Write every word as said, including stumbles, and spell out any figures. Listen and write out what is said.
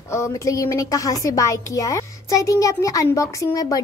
मतलब ये मैंने कहाँ से बाय किया है। सो I think ये अपने अनबॉक्सिंग में।